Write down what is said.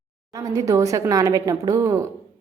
చాలామంది దోశకు నానబెట్టినప్పుడు.